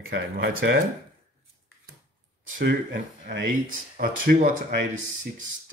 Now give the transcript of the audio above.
Okay, my turn. 2 and 8. Oh, 2 lots of 8 is 16.